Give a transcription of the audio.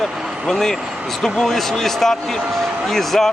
Вони здобули свої статки і за